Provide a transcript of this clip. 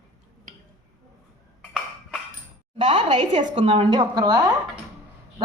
Rice వేసుకుందామండి ఒక్కరువా.